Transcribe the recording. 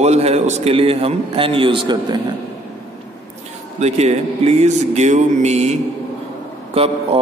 है उसके लिए हम एन यूज करते हैं। देखिए, please give me cup.